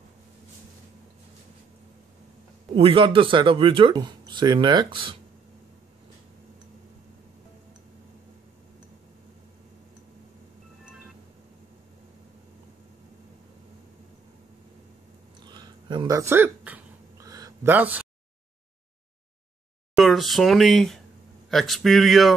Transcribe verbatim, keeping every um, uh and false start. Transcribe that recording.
We got the setup wizard. Say next. And that's it. That's your Sony Xperia.